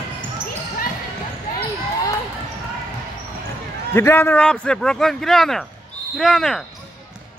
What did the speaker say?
Get down there opposite, Brooklyn. Get down there. Get down there.